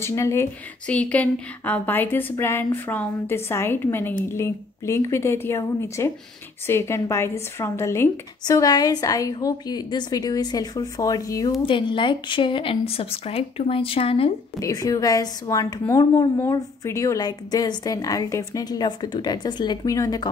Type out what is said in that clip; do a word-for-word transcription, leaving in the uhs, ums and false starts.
Original है। So you can buy this brand from this site. मैंने link link भी दे दिया हूँ नीचे, so you can buy this from the link. So guys, I hope you this video is helpful for you. Then like, share and subscribe to my channel. If you guys want more more more video like this, then I'll definitely love to do that. Just let me know in the comments.